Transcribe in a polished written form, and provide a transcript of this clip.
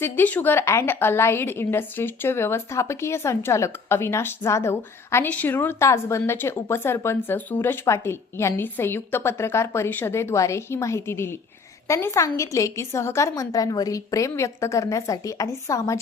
Siddhi sugar and allied इंडस्ट्रीजचे व्यवस्थापकीय संचालक अविनाश जाधव आणि शिरूर ताजबंदचे उपसरपंच सूरज पाटील यांनी संयुक्त पत्रकार परिषदेद्वारे ही माहिती दिली. त्यांनी सांगितले की सहकार मंत्र्यांवरील प्रेम व्यक्त करण्यासाठी आणि सामाजिक.